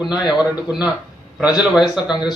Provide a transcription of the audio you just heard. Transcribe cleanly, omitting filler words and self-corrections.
ఎవరు అడ్డుకున్నా ప్రజలు వైఎస్ఆర్ కాంగ్రెస్.